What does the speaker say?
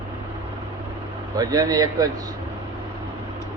ભજન એક જ.